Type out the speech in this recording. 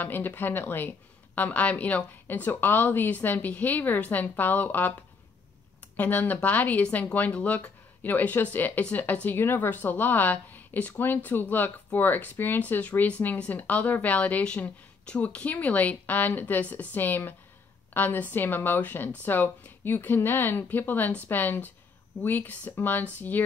Independently. And so all of these then behaviors then follow up, and then the body is then going to look, it's a universal law. It's going to look for experiences, reasonings, and other validation to accumulate on the same emotion. So people then spend weeks, months, years.